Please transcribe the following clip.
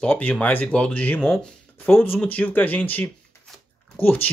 Top demais, igual do Digimon. Foi um dos motivos que a gente curtiu.